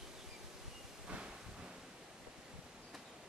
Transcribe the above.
(no speech)